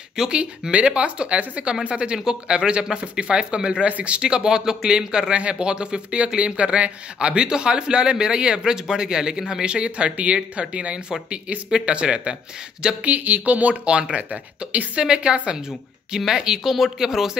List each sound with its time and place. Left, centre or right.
0.1 s speech: right
0.4 s speech: right
13.2 s speech: right
13.8 s speech: right
16.3 s speech: centre
16.6 s speech: centre